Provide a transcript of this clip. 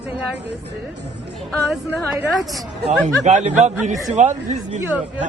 Neler gösterir. Ağzını hayra aç. Galiba birisi var, biz bilmiyoruz. Yok yok.